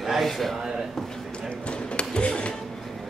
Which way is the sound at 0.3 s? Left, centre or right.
Centre.